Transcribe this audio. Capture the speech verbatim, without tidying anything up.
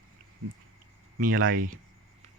มีอะไร